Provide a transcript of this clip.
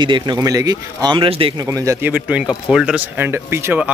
देखने को मिलेगी, आर्मरेस्ट देखने को मिल जाती है with twin cup holders and पीछे।